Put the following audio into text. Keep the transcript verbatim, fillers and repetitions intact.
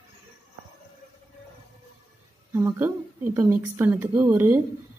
நமக்கு இப்போ மிக்ஸ் பண்ணதுக்கு ஒரு.